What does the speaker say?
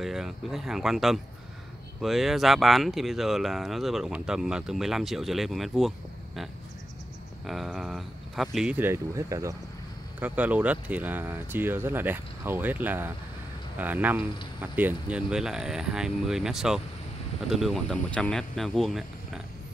Quý khách hàng quan tâm. Với giá bán thì bây giờ là nó rơi vào khoảng tầm từ 15 triệu trở lên một mét vuông. Đấy. Pháp lý thì đầy đủ hết cả rồi. Các lô đất thì là chia rất là đẹp, hầu hết là 5 mặt tiền nhân với lại 20 mét sâu, nó tương đương khoảng tầm 100 mét vuông đấy. Đấy.